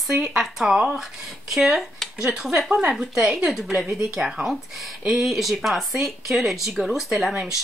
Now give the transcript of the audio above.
À tort que je trouvais pas ma bouteille de WD-40 et j'ai pensé que le Gigolo c'était la même chose.